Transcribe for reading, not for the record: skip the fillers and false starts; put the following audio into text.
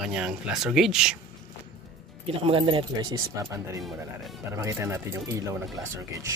Kanyang cluster gauge. Pinakamaganda nito guys is papandarin muna natin para makita natin yung ilaw ng cluster gauge.